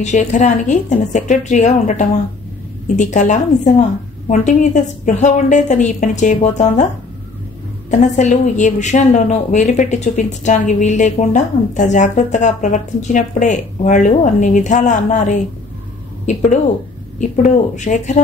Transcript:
శేఖరానికి తన సెక్రటరీగా ఉండటమా? ఇది కళ నిజమా? ఒంటి మీద స్పృహ ఉండే తను ఈ పని చేయబోతోందా? తనసలు ఏ విషయంలోనూ వేలుపెట్టి చూపించడానికి వీలు లేకుండా అంత జాగ్రత్తగా ప్రవర్తించినప్పుడే వాళ్ళు అన్ని విధాలా అన్నారే. ఇప్పుడు శేఖరం.